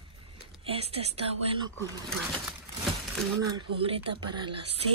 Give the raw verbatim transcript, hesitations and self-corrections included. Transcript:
Este está bueno como para una alfombrita para la silla.